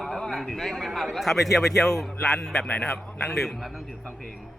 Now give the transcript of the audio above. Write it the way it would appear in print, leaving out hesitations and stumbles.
แบบนั่งดื่ม ถ้าไปเที่ยวไปเที่ยวร้านแบบไหนนะครับ นั่งดื่ม ครับนั่งดื่มฟังเพลง